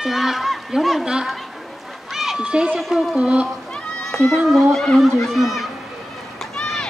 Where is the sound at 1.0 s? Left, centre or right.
Centre.